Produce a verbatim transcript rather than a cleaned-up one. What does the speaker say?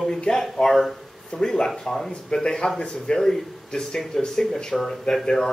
We get are three leptons, but they have this very distinctive signature that there are.